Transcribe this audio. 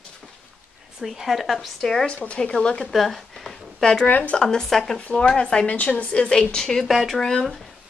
As we head upstairs, we'll take a look at the bedrooms on the second floor. As I mentioned, this is a two-bedroom.